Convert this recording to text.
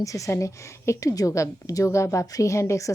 সেশানে একটু যোগা বা free hand.